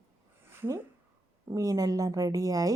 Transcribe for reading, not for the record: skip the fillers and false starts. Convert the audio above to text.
ഇനി മീനെല്ലാം റെഡിയായി.